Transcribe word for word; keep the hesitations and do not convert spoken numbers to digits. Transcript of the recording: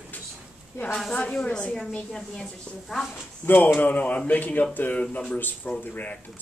Yeah, I thought you were like So you're making up the answers to the problems. No, no, no. I'm making up the numbers for the reactants.